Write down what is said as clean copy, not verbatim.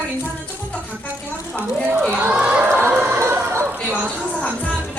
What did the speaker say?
인사는 조금 더 가깝게 하고 마무리할게요. 네, 와주셔서 감사합니다.